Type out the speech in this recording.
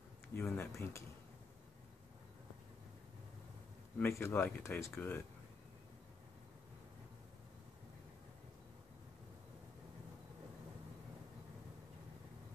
You and that pinky. Make it look like it tastes good.